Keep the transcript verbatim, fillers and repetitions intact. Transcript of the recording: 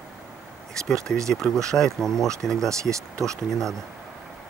Эксперты везде приглашают, но он может иногда съесть то, что не надо.